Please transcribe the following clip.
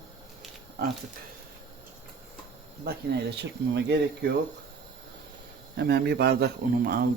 Artık makineyle çırpmama gerek yok. Hemen bir bardak unumu aldım.